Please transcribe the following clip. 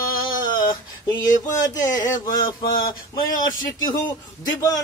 ये वादे वफा, मैं आशिक हूँ दीवाना।